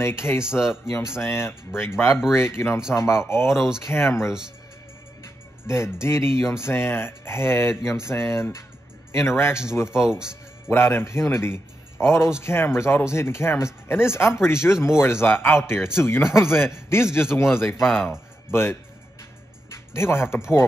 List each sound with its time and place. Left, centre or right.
0.0 s speech: left
0.5 s speech: centre
0.9 s speech: left
3.4 s speech: centre
3.9 s speech: left
5.7 s speech: left
10.0 s speech: centre
10.7 s speech: left
17.6 s speech: centre
18.5 s speech: left
19.9 s speech: left